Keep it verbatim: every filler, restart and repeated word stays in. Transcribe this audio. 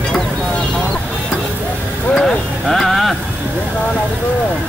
ఆ, ఆ.